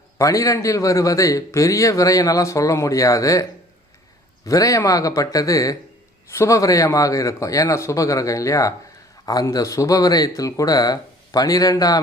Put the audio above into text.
12இல் வருவதை பெரிய விரயனெல்லாம் சொல்ல முடியாது. விரயமாகப்பட்டது சுப விரயமாக இருக்கும். ஏன்னா சுபகிரகம் இல்லையா? அந்த சுப விரயத்தில் கூட 12ஆம்.